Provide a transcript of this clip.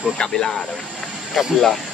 កាបេឡា កាបេឡា។